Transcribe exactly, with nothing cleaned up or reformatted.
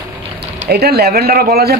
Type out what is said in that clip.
এটা ল্যাভেন্ডারও বলা যায়।